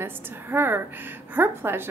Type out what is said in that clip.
To her pleasure.